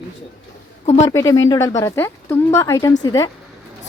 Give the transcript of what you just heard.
Kumbarapete main ರೋಡಲ್ಲಿ ಬರುತ್ತೆ. ತುಂಬ ಐಟಮ್ಸ್ ಇದೆ.